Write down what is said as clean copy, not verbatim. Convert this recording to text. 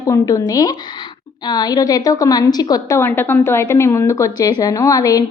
ఉంటుంది. ఈరోజు అయితే ఒక మంచి కొత్త వంటకంతో అయితే మేము ముందుకు వచ్చేసాను. అదేంటి?